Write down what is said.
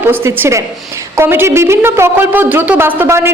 উপস্থিত ছিলেন। কমিটির বিভিন্ন প্রকল্প দ্রুত বাস্তবায়নের।